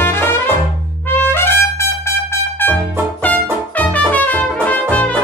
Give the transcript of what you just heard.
(no speech)